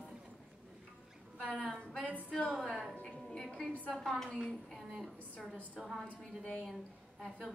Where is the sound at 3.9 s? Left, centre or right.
Centre.